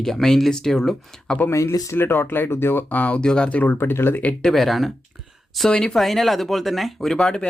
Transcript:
Main ലിസ്റ്റേ ഉള്ളൂ. അപ്പോൾ main ലിസ്റ്റിൽ ടോട്ടലായിട്ട് ഉദ്യോഗാർത്ഥികൾ ഉൾപ്പെട്ടിട്ടുള്ളത് 8 പേരാണ്. സോ ഇനി ഫൈനൽ അതുപോലെ തന്നെ ഒരുപാട് പേർ.